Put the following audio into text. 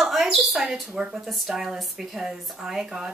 I decided to work with a stylist because I got